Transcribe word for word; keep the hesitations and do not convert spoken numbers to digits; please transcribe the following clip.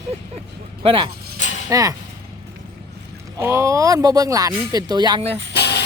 เพื่อนน่ะ แน่ โอ้ยบ่เบิ่งหลานเป็นตัวอย่างเลย